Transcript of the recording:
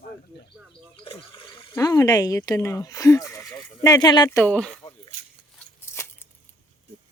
เอ้า ได้อยู่ตัวหนึ่ง ได้เท่าละตัว